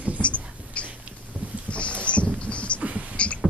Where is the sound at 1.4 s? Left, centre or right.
Right.